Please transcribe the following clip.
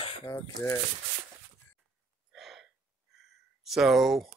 Okay. So